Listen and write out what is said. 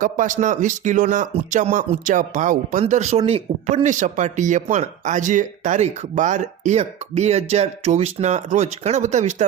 કપાસના 20 કિલોના ઊંચામાં ઊંચા ભાવ 1500ની ઉપરની સપાટીએ પણ આજે તારીખ 12/1/2024ના રોજ ઘણા બધા વિસ્તાર.